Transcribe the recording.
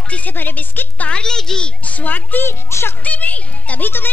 शक्ति से भरे बिस्किट पार्ले जी। स्वाद भी, शक्ति भी। तभी तो।